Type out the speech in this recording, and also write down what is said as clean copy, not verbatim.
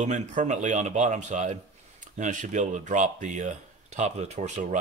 Them in permanently on the bottom side. Now I should be able to drop the top of the torso right.